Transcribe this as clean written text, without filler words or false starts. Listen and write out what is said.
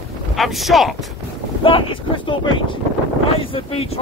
I'm shocked. That is Crystal Beach. That is the beach.